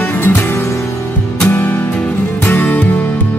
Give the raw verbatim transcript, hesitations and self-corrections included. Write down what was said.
(no speech)